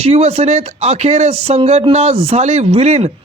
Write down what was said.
शिवसेनेत अखेर संघटना झाली विलीन.